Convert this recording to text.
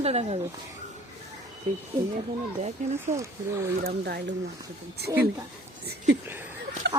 দেখাবে সেই ফোনে ফোনে দেখে না সব, পুরো ওইরকম ডায়লগ মারতে। কোনটা?